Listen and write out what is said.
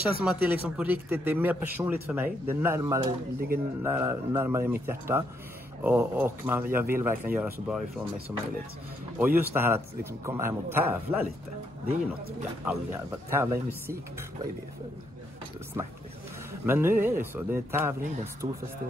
Känns som att det är liksom på riktigt, det är mer personligt för mig. Det ligger närmare mitt hjärta. Och jag vill verkligen göra så bra ifrån mig som möjligt. Och just det här att liksom komma hem och tävla lite. Det är ju något jag aldrig har. Tävla i musik, pff, vad är det för snack liksom? Men nu är det så. Det är tävling, det är en stor festival.